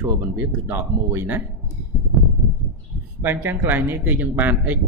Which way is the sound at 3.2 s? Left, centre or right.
Right.